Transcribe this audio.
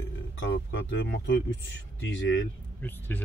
Korobkadır. Motor 3 dizel. 3 dizel.